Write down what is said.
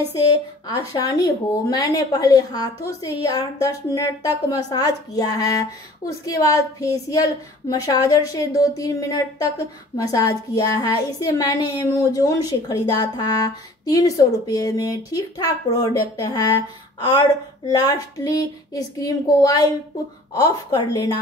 से आसानी हो। मैंने पहले हाथों से ही 8-10 मिनट तक मसाज किया है, उसके बाद फेशियल मसाजर से 2-3 मिनट तक मसाज किया है। इसे मैंने अमेज़न से ख़रीदा था 300 रुपये में, ठीक ठाक प्रोडक्ट है। और लास्टली इस क्रीम को वाइप ऑफ कर लेना।